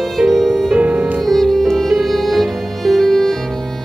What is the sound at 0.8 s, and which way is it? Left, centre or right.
Music, right.